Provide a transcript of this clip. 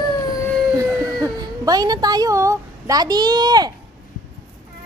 Bye na tayo. Daddy!